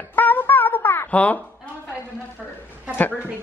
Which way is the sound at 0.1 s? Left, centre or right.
Left.